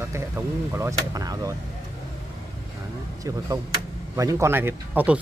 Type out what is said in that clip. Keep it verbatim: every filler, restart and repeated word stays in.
Cái hệ thống của nó chạy hoàn hảo rồi. Đấy, chứ không. Và những con này thì auto.